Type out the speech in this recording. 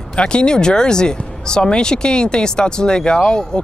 Aqui em New Jersey, somente quem tem status legal ou